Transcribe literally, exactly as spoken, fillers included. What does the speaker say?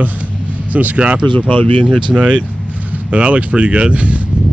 Some scrappers will probably be in here tonight. But that looks pretty good.